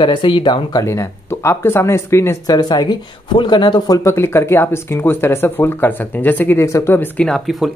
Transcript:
तरह से ये डाउन कर लेना है। तो आपके सामने स्क्रीन इस तरह से आएगी। फुल करना है तो फुल पर क्लिक करके आप स्क्रीन को इस तरह से फुल कर सकते हैं। जैसे कि देख सकते हो अब स्क्रीन आपकी फुल।